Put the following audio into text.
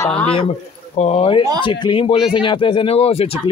También. Oye, Chiclín, vos le enseñaste ese negocio, Chiclín.